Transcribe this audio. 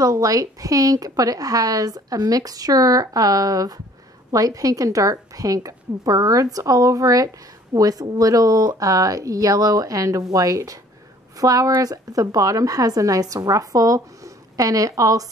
A light pink, but it has a mixture of light pink and dark pink birds all over it with little yellow and white flowers. The bottom has a nice ruffle, and it